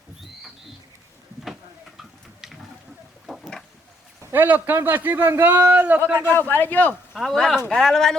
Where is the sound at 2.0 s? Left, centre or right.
Centre.